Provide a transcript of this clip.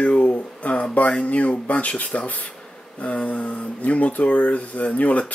To buy new bunch of stuff, new motors, new